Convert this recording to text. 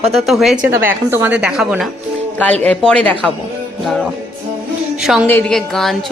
আপাতত হয়েছে, তবে এখন তোমাদের দেখাবো না, কাল পরে দেখাবো। দাঁড়াও, সঙ্গে এদিকে গান।